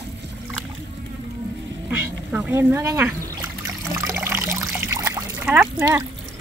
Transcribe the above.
Một em nữa cả nhà. Cá lóc nữa.